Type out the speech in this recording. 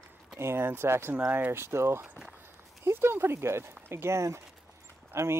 And Saxon and I are still, he's doing pretty good. Again, I mean,